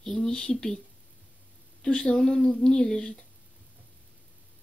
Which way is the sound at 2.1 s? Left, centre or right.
Centre.